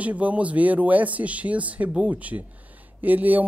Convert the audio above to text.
Hoje vamos ver o SX Reboot. Ele é